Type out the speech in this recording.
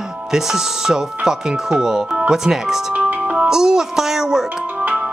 This is so fucking cool. What's next? Ooh, a firework.